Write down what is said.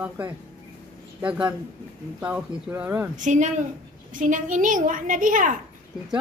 Okay. Daghan tao sa sularan. Sinang ining wa na diha. Kinsa?